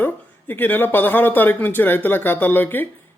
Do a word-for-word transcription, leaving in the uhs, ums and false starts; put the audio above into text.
ఇక ఈ నెల పదహారో తారీఖు నుంచి రైతుల ఖాతాల్లోకి.